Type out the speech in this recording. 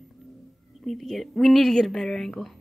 We need to get a better angle.